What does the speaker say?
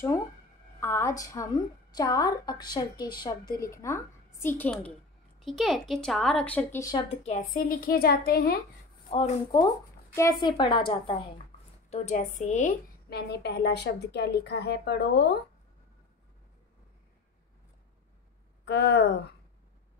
बच्चों, आज हम चार अक्षर के शब्द लिखना सीखेंगे। ठीक है, कि चार अक्षर के शब्द कैसे लिखे जाते हैं और उनको कैसे पढ़ा जाता है। तो जैसे मैंने पहला शब्द क्या लिखा है, पढ़ो, क।